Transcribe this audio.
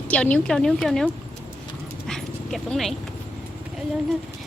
เกี่ยวนิ้วเกี่ยวนิ้วเกี่ยวนิ้ว เก็บตรงไหน เร็วๆ